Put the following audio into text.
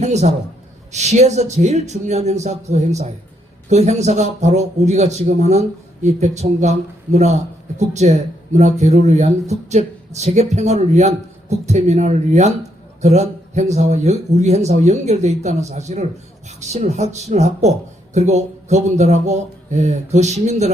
행사로 시에서 제일 중요한 행사 그 행사예요. 그 행사가 바로 우리가 지금 하는 이 백촌강 문화 국제 문화 교류를 위한 국제 세계 평화를 위한 국태민안을 위한 그런 행사와 우리 행사와 연결되어 있다는 사실을 확신을 하고 그리고 그분들하고 그 시민들.